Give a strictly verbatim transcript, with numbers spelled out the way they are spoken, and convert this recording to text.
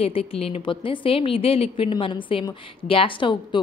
అయితే క్లీన్ అయిపోతుంది. సేమ్ ఇదే లిక్విడ్ని మనం సేమ్ గ్యాస్ స్టవ్తో.